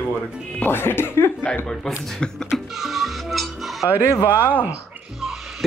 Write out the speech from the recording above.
Positive. Typhoid positive. अरे वाह।